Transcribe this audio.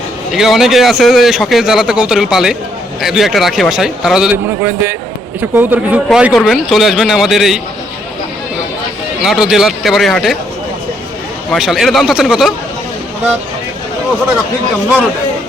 এগুলো অনেকে আছে যে শখের জ্বালাতে কবুতর পালে, দুই একটা রাখে বাসায়। তারা যদি মনে করেন যে এসব কবুতর কিছু ক্রয় করবেন, চলে আসবেন আমাদের এই নাটোর জেলার তেবাড়িয়া হাটে। মার্শাল, এর দাম চাচ্ছেন কত? 1500 টাকা ফিক্স দাম, নর।